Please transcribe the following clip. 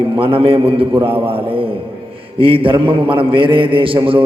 మనమే ముందుకు రావాలి. ఈ ధర్మము మనం వేరే దేశంలో